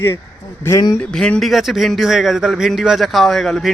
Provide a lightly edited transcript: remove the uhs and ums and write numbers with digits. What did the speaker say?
ভেন্ডি গাছে ভেন্ডি হয়ে গেছে, তাহলে ভেন্ডি ভাজা খাওয়া হয়ে গেল।